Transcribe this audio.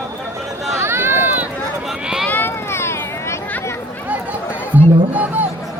Hello.